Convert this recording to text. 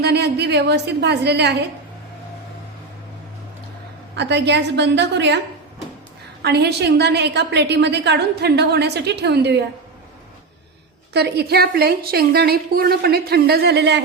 शेंगदाणे अगदी व्यवस्थित भाजलेले आहेत. आता गॅस बंद करूया आणि हे शेंगदाणे एका प्लेटीमध्ये काढून थंड होण्यासाठी ठेवून देऊया. तर इथे आपले शेंगदाणे पूर्णपणे थंड झालेले आहेत.